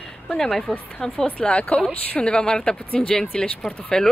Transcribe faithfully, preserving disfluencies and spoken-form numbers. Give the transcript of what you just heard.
Unde am mai fost? Am fost la Coach, unde v-am arătat puțin gențile și portofelul.